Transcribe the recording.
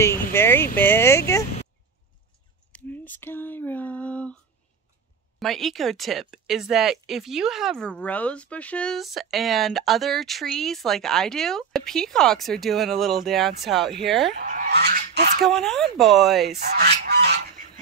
Very big. There's Cairo. My eco tip is that if you have rose bushes and other trees like I do, the peacocks are doing a little dance out here. What's going on, boys?